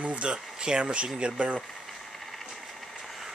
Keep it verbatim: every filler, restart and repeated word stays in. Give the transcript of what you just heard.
Move the camera so you can get a better.